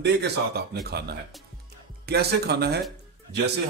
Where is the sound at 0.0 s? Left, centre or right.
Right.